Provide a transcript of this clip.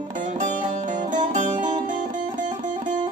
(no speech)